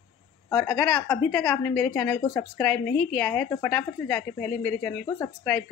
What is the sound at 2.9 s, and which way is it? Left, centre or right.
Speech, left.